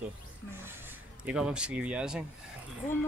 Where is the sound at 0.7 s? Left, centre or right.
Centre.